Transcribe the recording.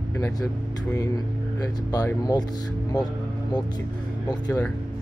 Connected by molecular.